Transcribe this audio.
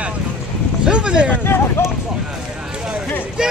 Souvenir.